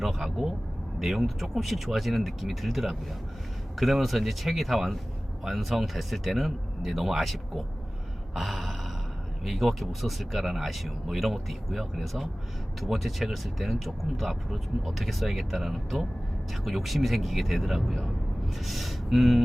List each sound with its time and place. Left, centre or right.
0.0 s speech: centre